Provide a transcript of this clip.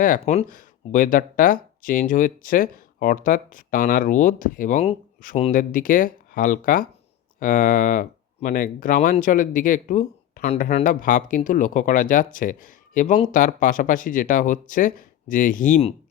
এখন ওয়েদারটা চেঞ্জ হচ্ছে, অর্থাৎ টানা রোদ এবং সন্ধ্যের দিকে হালকা মানে গ্রামাঞ্চলের দিকে একটু ঠান্ডা ঠান্ডা ভাব কিন্তু লক্ষ্য করা যাচ্ছে। এবং তার পাশাপাশি যেটা হচ্ছে যে হিম।